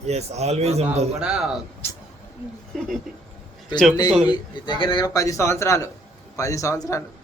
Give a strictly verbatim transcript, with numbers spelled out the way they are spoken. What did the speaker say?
Yes, always మా బావ ఉంటుంది. కూడా పెళ్ళి దగ్గర దగ్గర పది సంవత్సరాలు, పది సంవత్సరాలు.